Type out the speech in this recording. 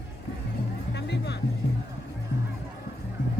தம்பிமா.